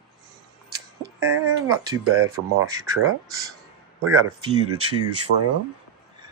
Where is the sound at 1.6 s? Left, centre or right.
Centre.